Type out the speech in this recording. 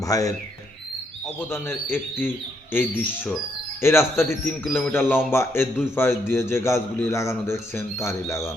ভাইয়ের অবদানের একটি এই দৃশ্য। এই রাস্তাটি 3 কিলোমিটার লম্বা। এর দুই পাশ দিয়ে যে গাছগুলি লাগানো দেখছেন তারই লাগানো।